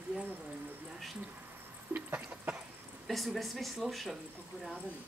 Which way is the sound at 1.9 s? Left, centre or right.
Right.